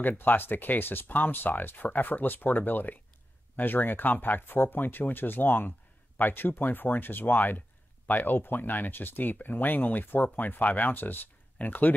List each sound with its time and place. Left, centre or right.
0.0 s speech: left